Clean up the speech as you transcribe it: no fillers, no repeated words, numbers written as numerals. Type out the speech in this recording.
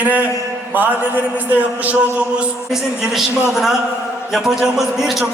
Yine mahallelerimizde yapmış olduğumuz bizim gelişimi adına yapacağımız birçok